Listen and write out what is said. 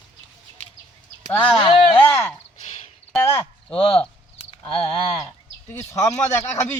তুই কি সব মাছ একা খাবি?